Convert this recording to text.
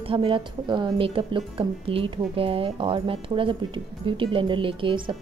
था मेरा makeup look complete हो गया है और मैं थोड़ा सा ब्यूटी ब्लेंडर लेके सब।